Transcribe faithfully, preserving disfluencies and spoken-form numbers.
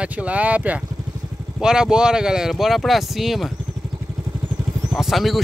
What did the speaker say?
Tilápia. Bora, bora, galera. Bora pra cima. Nosso amigo.